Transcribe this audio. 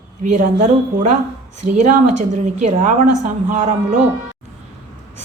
వీరందరూ కూడా శ్రీరామచంద్రునికి రావణ సంహారంలో.